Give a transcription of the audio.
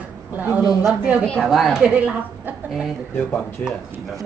เราเอาลงรับเชื่อไปก่อน แต่ว่า จะได้รับ เอ๊ะ ด้วยความเชื่อ